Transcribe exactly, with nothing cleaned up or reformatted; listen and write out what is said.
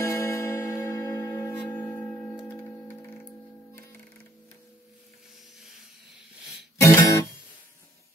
(no speech)